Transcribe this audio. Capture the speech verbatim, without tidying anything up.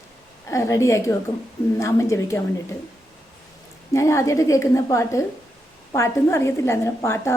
റെഡിയാക്കി വെക്കും നാമം ജപിക്കാൻ വേണ്ടിയിട്ട്. ഞാൻ ആദ്യമായിട്ട് കേൾക്കുന്ന പാട്ട്, പാട്ടൊന്നും അറിയത്തില്ല അന്നേരം പാട്ടാ.